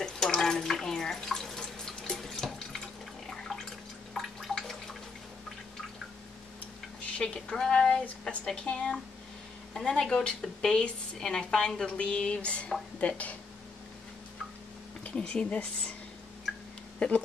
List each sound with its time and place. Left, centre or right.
0.0 s water: centre
3.3 s drip: centre
7.2 s a sound: centre
8.0 s a woman's voice: left
8.6 s a woman's voice: centre
15.0 s a woman's voice: centre
17.0 s a woman's voice: centre